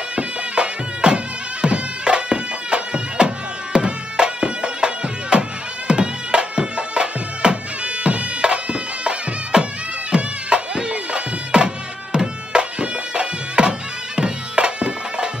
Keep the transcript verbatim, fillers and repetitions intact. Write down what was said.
(no speech)